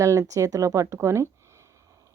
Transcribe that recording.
చేతిలో పట్టుకొని.